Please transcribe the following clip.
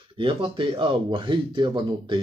E ava te'a ua hei te ava no te.